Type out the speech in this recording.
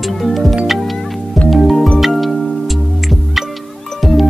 (no speech)